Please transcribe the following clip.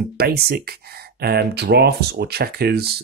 Basic drafts or checkers.